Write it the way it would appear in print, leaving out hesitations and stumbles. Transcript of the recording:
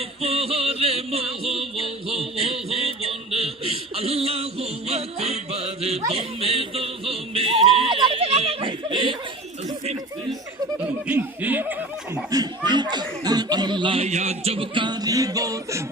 পহরে মোহ, আল্লাহু আকবার দমে দমে। আল্লাহ আজব কারিগর।